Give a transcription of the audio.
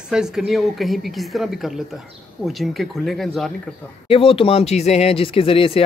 Exercise करनी है वो कहीं भी किसी तरह भी कर लेता है, वो जिम के खुलने का इंतज़ार नहीं करता। ये वो तमाम चीज़ें हैं जिसके ज़रिए से।